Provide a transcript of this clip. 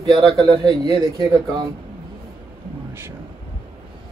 प्यारा कलर है, ये देखिएगा काम। माशाअल्लाह।